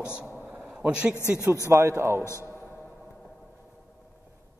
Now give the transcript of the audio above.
Und schickt sie zu zweit aus.